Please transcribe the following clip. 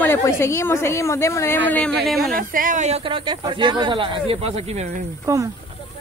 Pues seguimos, démosle, démosle, démosle, démosle. Yo no sé, yo creo que es porque así pasa aquí, miren. ¿Cómo?